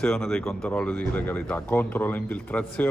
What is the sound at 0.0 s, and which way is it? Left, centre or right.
Speech, centre.